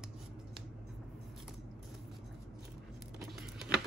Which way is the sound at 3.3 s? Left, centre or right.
Centre.